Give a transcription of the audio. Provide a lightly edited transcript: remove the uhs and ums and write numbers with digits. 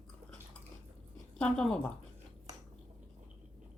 쌈 싸 먹어봐.